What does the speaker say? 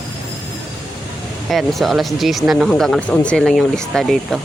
Ayan, so alas 10 na, no, hanggang alas 11 lang yung lista dito.